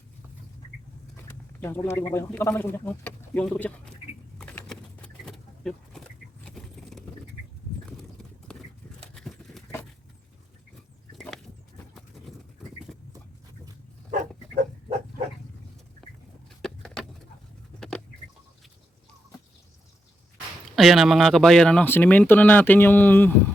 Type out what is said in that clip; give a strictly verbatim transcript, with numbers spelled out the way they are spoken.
Yan, sumugin natin mga kabayan. Hindi kampang lang yung yung, yung tutupi siya. Yan. Ayan na mga kabayan, ano, sinimento na natin yung